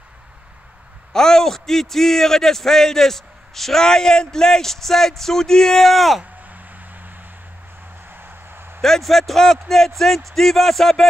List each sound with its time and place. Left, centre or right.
1.1 s a man's voice: centre
6.4 s a sound: right
8.1 s vehicle: right
8.8 s speech: centre